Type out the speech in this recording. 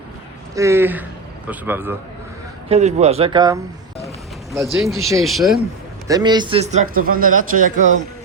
I proszę bardzo. Kiedyś była rzeka. Na dzień dzisiejszy te miejsce jest traktowane raczej jako